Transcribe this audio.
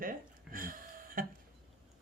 네?